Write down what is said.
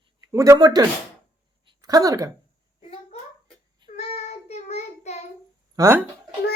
उद्या मटण खाणार का? नको. हा.